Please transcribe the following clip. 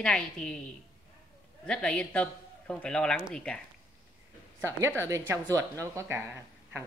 Này thì rất là yên tâm, không phải lo lắng gì cả. Sợ nhất ở bên trong ruột nó có cả hàng.